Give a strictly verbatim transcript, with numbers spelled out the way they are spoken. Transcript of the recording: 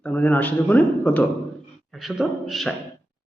আমরা জানি আশি দুগুণে কত? একশত ষাট।